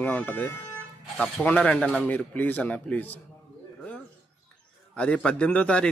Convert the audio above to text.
ఉంటుంది. తప్పకుండా రండి అన్న మీరు, ప్లీజ్ అన్న ప్లీజ్. అది 18వ తారీఖు.